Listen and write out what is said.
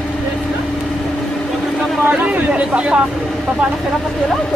Papa, nou fé la pasé la.